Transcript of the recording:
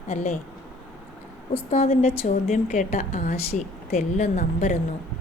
അല്ലേ? ഉസ്താദിന്റെ ചോദ്യം കേട്ട ആശി തെല്ലൊന്നമ്പരന്നു.